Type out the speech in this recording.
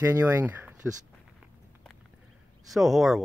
Continuing, just so horrible.